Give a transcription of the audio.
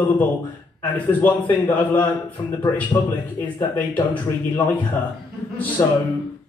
Lovable. And if there's one thing that I've learned from the British public is that they don't really like her. So.